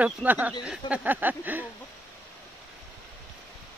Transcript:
Tarafına.